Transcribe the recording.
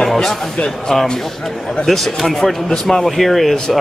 Almost. This, unfortunately, this model here is